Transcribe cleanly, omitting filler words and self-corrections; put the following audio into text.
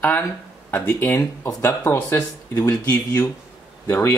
And at the end of that process, it will give you the real